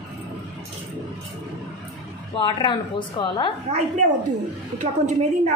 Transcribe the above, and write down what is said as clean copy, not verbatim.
Water ఏమైనా పోసుకోవాలా? ఇప్పుడే వద్దు, ఇట్లా కొంచెం మెదింది.